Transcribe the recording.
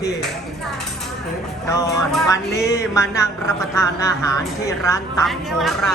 ที่ อุดรวันนี้มานั่งรับประทานอาหารที่ร้านตำโครา